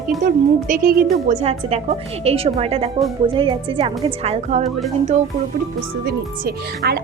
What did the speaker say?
কিন্তু ওর মুখ দেখেই কিন্তু বোঝা যাচ্ছে, দেখো এই সময়টা দেখো বোঝাই যাচ্ছে যে আমাকে ঝাল খাওয়াবে বলে কিন্তু ও পুরোপুরি প্রস্তুতি নিচ্ছে। আর